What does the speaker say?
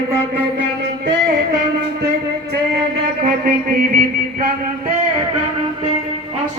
কত প্রান্তে প্রান্তে, চেয়ে দেখো পৃথিবীর প্রান্তে প্রান্তে।